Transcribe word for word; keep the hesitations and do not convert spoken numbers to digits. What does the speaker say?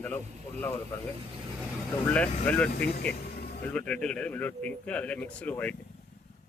இந்த அளவு ஃபுல்லாக வருது பாருங்கள். இந்த உள்ள velvet pink, velvet red கிடையாது, வெல்வெட் பிங்க்கு, அதில் மிக்ஸ்டு ஒயிட்.